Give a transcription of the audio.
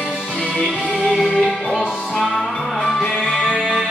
しいお酒。